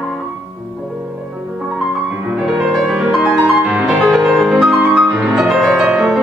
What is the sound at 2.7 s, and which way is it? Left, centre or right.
Music, centre.